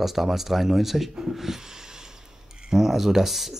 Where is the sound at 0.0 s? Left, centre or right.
Centre.